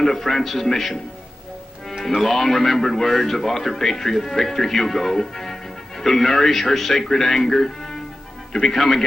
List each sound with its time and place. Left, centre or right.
0.0 s speech: centre
2.0 s a man's voice: centre